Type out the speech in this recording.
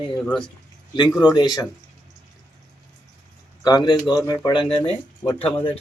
Link road వేసాను. Congress government పడంగానే మొట్టమొదటి.